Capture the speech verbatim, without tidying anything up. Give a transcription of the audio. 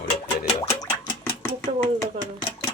মুখটা বন্ধ করো।